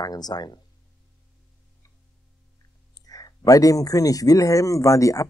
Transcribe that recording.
Sein. Bei dem König Wilhelm war die